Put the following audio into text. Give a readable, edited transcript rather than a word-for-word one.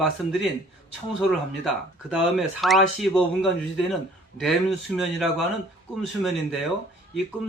말씀드린 청소를 합니다. 그 다음에 45분간 유지되는 렘수면이라고 하는 꿈수면인데요. 이 꿈